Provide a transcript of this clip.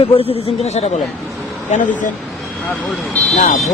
পরিচয় দিচ্ছেন কিনা সেটা বলেন। কেন দিচ্ছেন না?